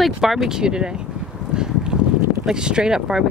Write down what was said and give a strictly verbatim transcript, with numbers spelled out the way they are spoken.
Like barbecue today. Like straight up barbecue.